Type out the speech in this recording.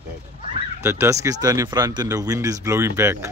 The dusk is standing in front and the wind is blowing back.